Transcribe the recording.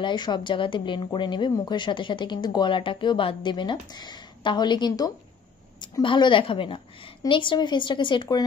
সব জায়গাতে ব্লেন্ড করে নেবে, মুখের সাথে সাথে কিন্তু গলাটাকেও বাদ দেবে না, তাহলে কিন্তু ভালো দেখাবে না। নেক্সট আমি ফেসটাকে সেট করে।